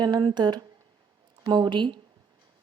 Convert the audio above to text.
त्यानंतर मोहरी.